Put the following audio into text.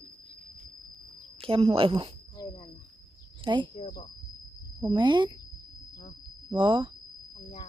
แคมห้วยพู้น ใช่นั่นน่ะ ใช่ เจอบ่ บ่แม่น ฮะ บ่ อันยา